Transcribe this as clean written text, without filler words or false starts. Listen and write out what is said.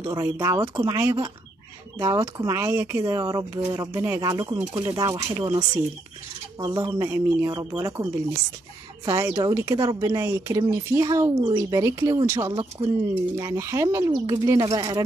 قريب. دعواتكم معايا بقى، دعواتكم معايا كده يا رب، ربنا يجعل لكم من كل دعوة حلوة نصيب، اللهم امين يا رب ولكم بالمثل. فادعوا لي كده ربنا يكرمني فيها ويبارك لي، وان شاء الله تكون يعني حامل وتجيب لنا بقى.